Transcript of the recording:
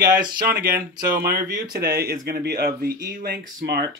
Guys, Sean again. So my review today is going to be of the Eelink Smart